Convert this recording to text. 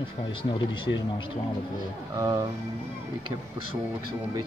Of ga je snel reduceren naar 12? Ik heb persoonlijk zo'n beetje.